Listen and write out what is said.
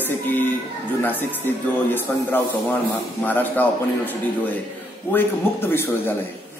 जैसे कि जो नासिक स्थित जो यशवंतराव चव्हाण महाराष्ट्र ओपन यूनिवर्सिटी जो है वो एक मुक्त विश्वविद्यालय है।